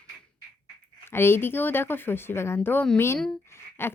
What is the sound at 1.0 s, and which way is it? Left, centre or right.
A woman's voice, left.